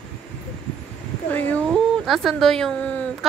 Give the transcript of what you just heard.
Ayun. Asan daw yung